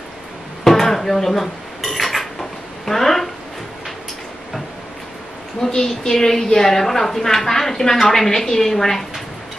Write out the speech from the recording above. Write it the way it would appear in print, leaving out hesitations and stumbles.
À, vô đúng không? Đó. Mua chi ri về là bắt đầu chị ma phá rồi, chị ma ngồi đây mình lấy chi đi qua đây.